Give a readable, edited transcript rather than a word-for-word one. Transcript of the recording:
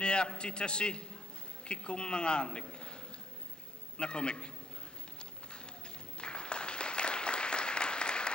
Niaqtitasi kikkummangaarnik. Nakumik.